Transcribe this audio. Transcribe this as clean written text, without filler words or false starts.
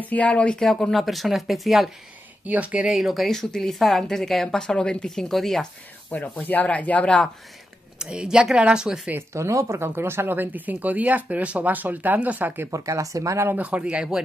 Especial o habéis quedado con una persona especial y os queréis, lo queréis utilizar antes de que hayan pasado los 25 días, bueno, pues ya creará su efecto, ¿no? Porque aunque no sean los 25 días, pero eso va soltando, o sea que porque a la semana a lo mejor digáis, bueno,